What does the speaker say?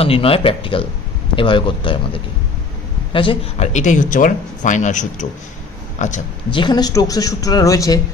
নির্ণয় প্র্যাকটিক্যাল এভাবে করতে হয় আমাদেরকে, ঠিক আছে? আর এটাই হচ্ছে আমার ফাইনাল সূত্র। আচ্ছা, যেখানে স্টোকসের সূত্রটা রয়েছে।